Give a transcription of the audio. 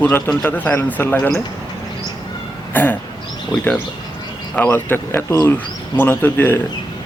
পুরাতনটাতে silencer লাগালে ওইটার আওয়াজটা এত মনে হতো যে।